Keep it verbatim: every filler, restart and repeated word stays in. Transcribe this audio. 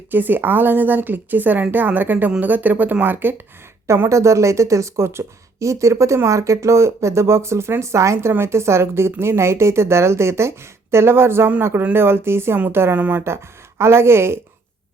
చేసి ఆల్ అనే దాన్ని క్లిక్ చేశారంటే అందరికంటే ముందుగా తిరుపతి మార్కెట్ టమాటా ధరలు అయితే తెలుసుకోవచ్చు. ఈ తిరుపతి మార్కెట్లో పెద్ద బాక్సులు ఫ్రెండ్స్, సాయంత్రం అయితే సరుకు దిగుతుంది, నైట్ అయితే ధరలు దిగుతాయి. తెల్లవారుజామున అక్కడ ఉండే వాళ్ళు తీసి అమ్ముతారనమాట. అలాగే.